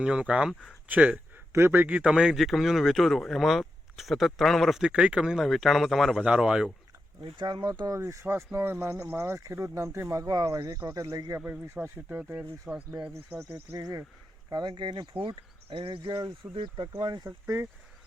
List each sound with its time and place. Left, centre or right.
0.0 s speech: centre
1.5 s speech: right; by 4.8 s centre
4.8 s speech: centre
6.2 s speech: centre
7.3 s speech: right
7.9 s speech: right
11.8 s speech: right
13.7 s speech: right
14.5 s speech: right
15.1 s speech: right
16.0 s speech: right
16.7 s speech: right
17.2 s speech: right